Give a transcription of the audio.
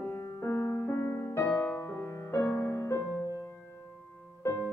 (no speech)